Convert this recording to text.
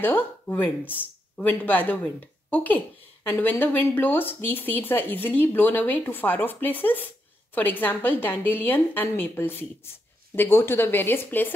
The winds, wind by the wind. Okay, and when the wind blows, these seeds are easily blown away to far off places. For example, dandelion and maple seeds. They go to the various places.